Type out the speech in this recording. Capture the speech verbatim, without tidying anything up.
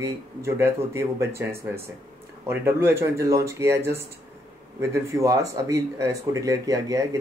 जो डेथ होती है वो बच जाए इस वजह से। और W H O ने लॉन्च किया है just within few hours, अभी इसको डिक्लेयर किया गया है।